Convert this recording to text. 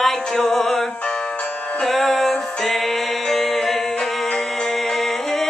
Like you're perfect.